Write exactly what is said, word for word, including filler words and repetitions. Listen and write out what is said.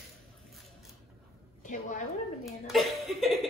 Okay, well, I want a banana.